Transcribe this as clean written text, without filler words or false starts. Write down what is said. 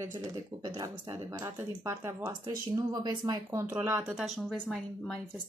Regele de cupe, dragoste adevărată din partea voastră și nu vă veți mai controla atâta și nu veți mai manifesta.